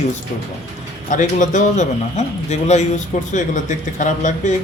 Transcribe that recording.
Use করবো। আর এগুলো দেওয়া যাবে না, হ্যাঁ, যেগুলো ইউজ করছো এগুলো দেখতে খারাপ লাগবে।